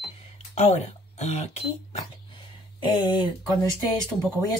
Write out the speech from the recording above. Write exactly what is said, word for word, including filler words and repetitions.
Ahora, aquí, vale. Eh, cuando esté esto un poco, voy a